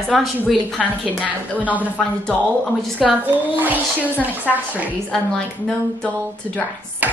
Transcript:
I'm actually really panicking now that we're not going to find a doll and we're just going to have all these shoes and accessories and like no doll to dress.